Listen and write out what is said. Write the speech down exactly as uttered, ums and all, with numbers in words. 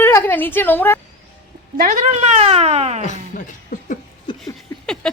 রাখে না, নিচে নোংরা। দাঁড়া দাঁড়া না।